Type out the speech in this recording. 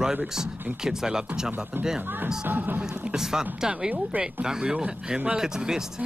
Aerobics, and kids, they love to jump up and down, you know, so it's fun. Don't we all, Brett? Don't we all? And the kids are the best.